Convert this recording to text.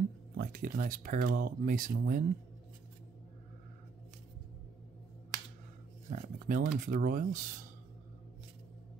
Like to get a nice parallel Masyn Winn. All right, McMillan for the Royals.